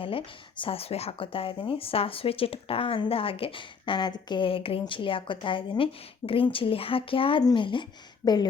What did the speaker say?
ಸಾಸಿವೆ ಹಾಕೋತಾ ಇದ್ದೀನಿ. ಸಾಸಿವೆ ಚಿಟಪಟ ಅಂದ ಹಾಗೆ ನಾನು ಅದಕ್ಕೆ ಗ್ರೀನ್ ಚಿಲ್ಲಿ ಹಾಕೋತಾ ಇದ್ದೀನಿ. ಗ್ರೀನ್ ಚಿಲ್ಲಿ ಹಾಕಿ ಆದಮೇಲೆ ಬೆಳ್ಳುಳ್ಳಿ.